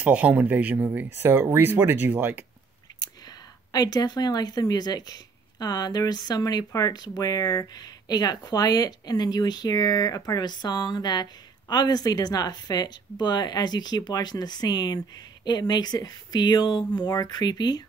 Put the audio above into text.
Home invasion movie. So, Reese, what did you like? I definitely liked the music. There was so many parts where it got quiet and then you would hear a part of a song that obviously does not fit, but as you keep watching the scene, it makes it feel more creepy.